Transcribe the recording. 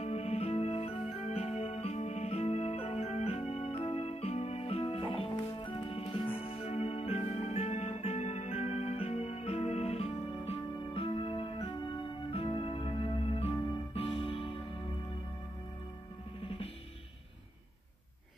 (no speech)